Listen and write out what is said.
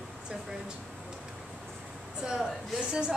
It's our fridge. So this is